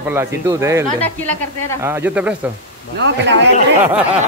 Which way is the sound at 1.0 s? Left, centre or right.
Centre.